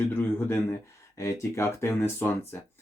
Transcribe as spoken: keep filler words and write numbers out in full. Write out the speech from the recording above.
другої години е, тільки активне сонце.